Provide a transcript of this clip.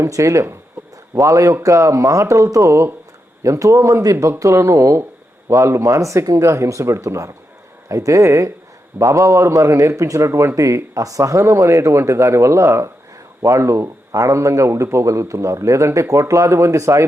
చేయలేం. వాళ్ళ యొక్క మాటలతో ఎంతోమంది భక్తులను వాళ్ళు మానసికంగా హింస పెడుతున్నారు. అయితే బాబావారు మనకు నేర్పించినటువంటి ఆ సహనం అనేటువంటి దానివల్ల వాళ్ళు ఆనందంగా ఉండిపోగలుగుతున్నారు. లేదంటే కోట్లాది మంది సాయి.